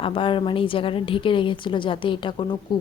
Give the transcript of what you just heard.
আবার মানে এই জায়গাটা ঢেকে রেখেছিলো যাতে এটা কোনো।